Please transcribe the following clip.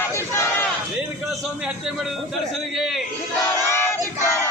ರೇಣುಕಾ ಸ್ವಾಮಿ ಹತ್ಯೆ ಮಾಡಿದ ದರ್ಶನಿಗೆ.